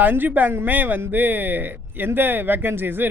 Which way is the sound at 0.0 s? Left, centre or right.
Right.